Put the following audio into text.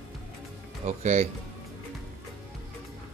Ok.